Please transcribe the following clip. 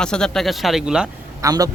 5000 টাকার শাড়িগুলা আমরা।